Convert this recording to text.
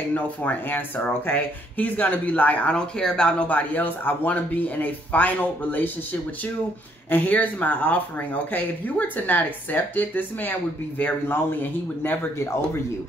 No for an answer, okay? He's going to be like, I don't care about nobody else. I want to be in a final relationship with you. And here's my offering, okay? If you were to not accept it, this man would be very lonely and he would never get over you.